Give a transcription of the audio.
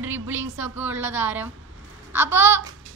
ഡ്രിബിളിങ്സ് ഒക്കെ ഉള്ള താരം. അപ്പോൾ